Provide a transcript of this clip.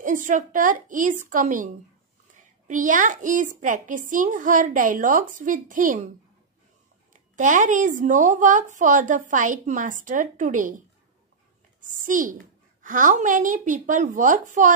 Instructor is coming. Priya is practicing her dialogues with him. There is no work for the fight master today. C. How many people work for